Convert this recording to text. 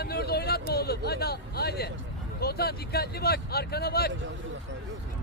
Dördü oynatma oğlum. Haydi haydi. Totan dikkatli bak. Arkana bak.